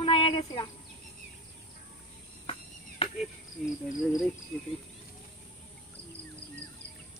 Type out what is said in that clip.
আইয়া গেছে।